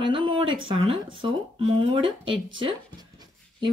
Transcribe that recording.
പറയുന്നത് mode X ആണ്. So mod h.